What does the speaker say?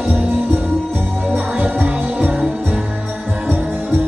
ลอยไปลอยมา